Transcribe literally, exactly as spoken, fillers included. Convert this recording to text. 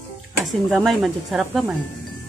Asin gamay, Magic Sarap gamay.